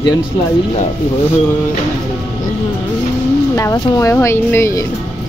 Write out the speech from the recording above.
ජෙන්ට්ස්ලා ඇවිල්ලා අපි හොය හොය හොය හොය තමයි. දවසම ඔය හොය ඉන්න වෙයි.